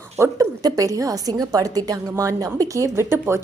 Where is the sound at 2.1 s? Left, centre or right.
Right.